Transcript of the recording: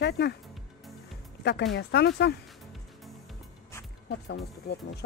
Замечательно. Так они останутся. Вот у нас тут лопнул.